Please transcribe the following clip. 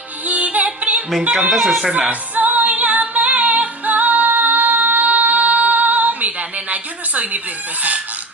Y de Me encanta esa escena. Soy la mejor. Mira, nena, yo no soy ni princesa.